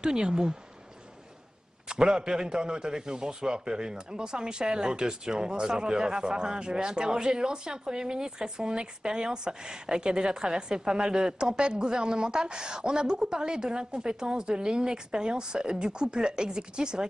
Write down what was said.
Tenir bon. Voilà, Perrine Tarneaud est avec nous. Bonsoir Perrine. Bonsoir Michel. Vos questions. Bonsoir Jean-Pierre Raffarin. Je vais interroger l'ancien Premier ministre et son expérience qui a déjà traversé pas mal de tempêtes gouvernementales. On a beaucoup parlé de l'incompétence, de l'inexpérience du couple exécutif. C'est vrai.